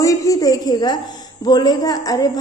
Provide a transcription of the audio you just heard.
कोई भी देखेगा बोलेगा अरे।